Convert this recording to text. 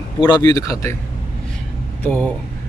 पूरा व्यू दिखाते हैं। तो।